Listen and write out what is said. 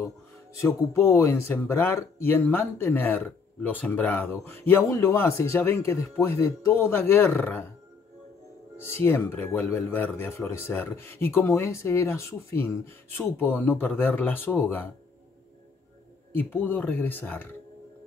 Se ocupó en sembrar y en mantener lo sembrado, y aún lo hace. Ya ven que después de toda guerra siempre vuelve el verde a florecer, y como ese era su fin, supo no perder la soga y pudo regresar.